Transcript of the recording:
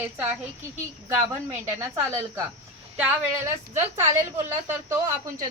आहे की ही गाभण मेंढ्यांना चालेल का? त्यावेळेला जर चालेल बोलला तर तो आपण.